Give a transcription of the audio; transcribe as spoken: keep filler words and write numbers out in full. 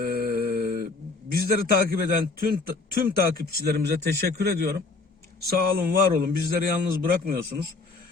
Bizleri takip eden tüm, tüm takipçilerimize teşekkür ediyorum. Sağ olun, var olun. Bizleri yalnız bırakmıyorsunuz.